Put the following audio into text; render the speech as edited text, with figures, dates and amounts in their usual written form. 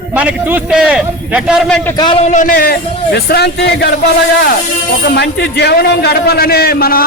మనకి చూస్తే రిటైర్మెంట్ కాలంలోనే విశ్రాంతి గడపాలగా ఒక మంచి జీవనం గడపాలని మన.